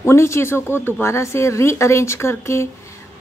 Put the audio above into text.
उन्हीं चीज़ों को दोबारा से रीअरेंज करके।